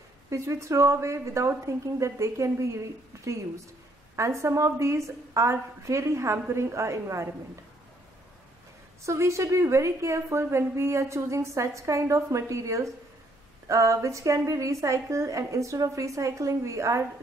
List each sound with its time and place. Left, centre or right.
0.3 s a woman's voice: right
4.2 s a woman's voice: right
9.0 s a woman's voice: right